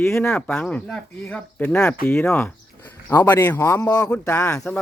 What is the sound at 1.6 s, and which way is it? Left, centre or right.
Speech, left.